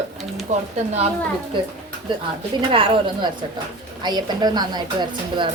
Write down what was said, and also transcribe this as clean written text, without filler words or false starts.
പുറത്തുനിന്ന് ആ ബുക്ക് ഇത് അത് പിന്നെ വേറെ ഓരോന്ന് വരച്ചട്ടോ. അയ്യപ്പന്റെ നന്നായിട്ട് വരച്ചിട്ടുണ്ട് വേറെ.